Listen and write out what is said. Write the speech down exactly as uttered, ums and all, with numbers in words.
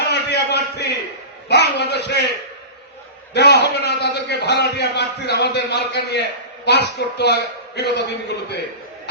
ভাড়াটিয়া প্রার্থী বাংলাদেশে দেওয়া হবে না তাদেরকে। ভাড়াটিয়া প্রার্থী আমাদের মার্কা নিয়ে পাশ করতে হয় বিগত দিনগুলোতে।